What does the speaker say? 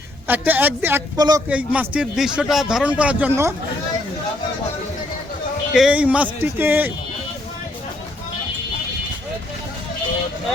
এক পলক এই মাছটির দৃশ্যটা ধারণ করার জন্য। এই মাছটিকে।